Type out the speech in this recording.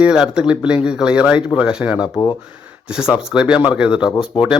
അടുത്ത ക്ലിപ്പിൽ നിങ്ങൾക്ക് ക്ലിയർ ആയിട്ട് പ്രകാശം കാണാം. അപ്പോൾ ജസ്റ്റ് സബ്സ്ക്രൈബ് ചെയ്യാൻ മറക്കരുത് കേട്ടോ. അപ്പോൾ സ്പോട്ട് ചെയ്യാൻ.